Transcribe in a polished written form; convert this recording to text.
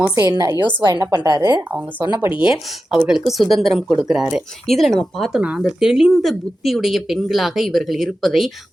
யோசுவா என்ன பண்ணுறாரு? அவங்க சொன்னபடியே அவர்களுக்கு சுதந்திரம் கொடுக்குறாரு. இதில் நம்ம பார்த்தோம்னா அந்த தெளிந்த புத்தியுடைய பெண்களாக இவர்கள் இருப்பதை.